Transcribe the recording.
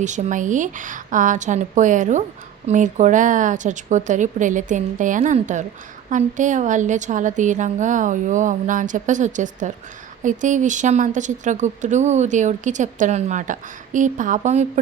విషమయ్యి చనిపోయారు, మీరు కూడా చచ్చిపోతారు ఇప్పుడు వెళ్ళి తింటే అని అంటారు. అంటే వాళ్ళే చాలా తీవ్రంగా అయ్యో అవునా అని చెప్పేసి వచ్చేస్తారు. అయితే ఈ విషయం అంతా చిత్రగుప్తుడు దేవుడికి చెప్తాడనమాట. ఈ పాపం ఇప్పుడు.